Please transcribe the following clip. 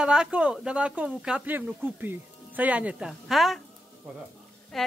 Da ovako ovu kapljevnu kupi sa janjeta, ha? Pa da.